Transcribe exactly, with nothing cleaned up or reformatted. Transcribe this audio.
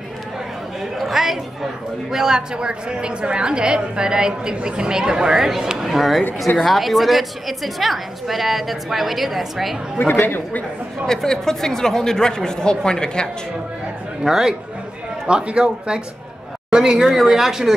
I will have to work some things around it, but I think we can make it work. All right. So you're happy with it? It's a good ch- it's a challenge, but uh, that's why we do this, right? Okay. We can make it. We, it, it puts things in a whole new direction, which is the whole point of a catch. All right. Off you go. Thanks. Let me hear your reaction to the